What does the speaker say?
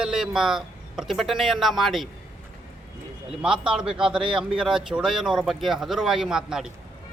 ಅಲ್ಲಿ ಪ್ರತಿಭಟನೆಯನ್ನು ಮಾಡಿ ಅಲ್ಲಿ ಮಾತನಾಡಬೇಕಾದರೆ ಅಂಬಿಗರ ಚೌಡಯ್ಯನವರ ಬಗ್ಗೆ ಹಗುರವಾಗಿ ಮಾತನಾಡಿ.